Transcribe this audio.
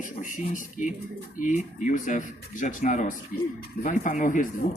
Osiński i Józef Grzecznarowski. Dwaj panowie z dwóch